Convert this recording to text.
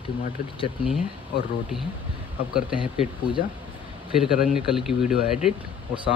टमाटर की चटनी है और रोटी है। अब करते हैं पेट पूजा, फिर करेंगे कल की वीडियो एडिट और।